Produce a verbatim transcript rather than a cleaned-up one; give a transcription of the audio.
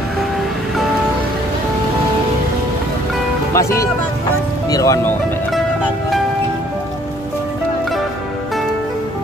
Masih Nirwan mau sampaikan.